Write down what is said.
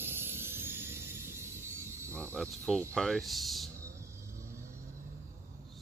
Right, that's full pace.